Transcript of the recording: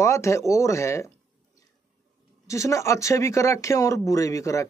बात है और है, जिसने अच्छे भी कर रखे और बुरे भी कर रखे।